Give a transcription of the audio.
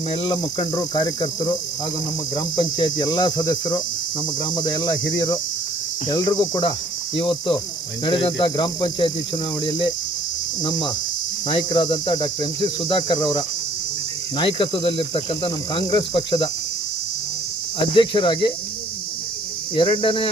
ನಮ್ಮ ಎಲ್ಲ ಮುಖಂಡರು, ಕಾರ್ಯಕರ್ತರು ಹಾಗೂ ನಮ್ಮ ಗ್ರಾಮ ಪಂಚಾಯತಿ ಎಲ್ಲ ಸದಸ್ಯರು, ನಮ್ಮ ಗ್ರಾಮದ ಎಲ್ಲ ಹಿರಿಯರು ಎಲ್ರಿಗೂ ಕೂಡ ಇವತ್ತು ನಡೆದಂಥ ಗ್ರಾಮ ಪಂಚಾಯತಿ ಚುನಾವಣೆಯಲ್ಲಿ ನಮ್ಮ ನಾಯಕರಾದಂಥ ಡಾಕ್ಟರ್ MC Sudhakar ಅವರ ನಾಯಕತ್ವದಲ್ಲಿರ್ತಕ್ಕಂಥ ನಮ್ಮ ಕಾಂಗ್ರೆಸ್ ಪಕ್ಷದ ಅಧ್ಯಕ್ಷರಾಗಿ ಎರಡನೇ.